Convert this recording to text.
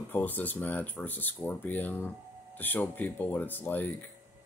Post this match versus Scorpion to show people what it's like.